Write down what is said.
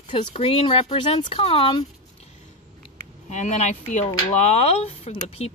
Because green represents calm. And then I feel love from the people.